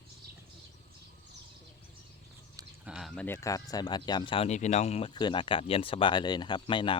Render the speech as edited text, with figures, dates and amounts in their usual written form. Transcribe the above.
บรรยากาศใส่บาตรยามเช้านี้พี่น้องเมื่อคืนอากาศเย็นสบายเลยนะครับ ไม่หนาว